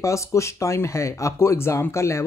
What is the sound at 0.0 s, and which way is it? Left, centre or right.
Speech, left.